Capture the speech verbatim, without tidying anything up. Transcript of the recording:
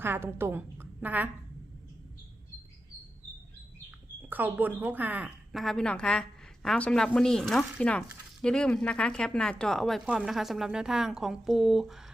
ห้าตรงๆนะคะ เข้าบนหกห้านะคะ พี่น้องคะเอาสำหรับมื้อนี้เนาะพี่น้องอย่าลืมนะคะ แคปหน้าจอเอาไว้พร้อมนะคะสำหรับแนวทางของปู